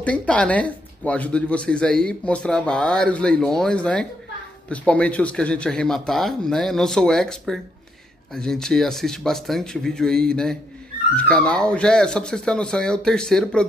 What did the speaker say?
Tentar, né? Com a ajuda de vocês aí, mostrar vários leilões, né? Principalmente os que a gente arrematar, né? Não sou expert, a gente assiste bastante vídeo aí, né? De canal. Já é, só pra vocês terem noção, é o terceiro produto.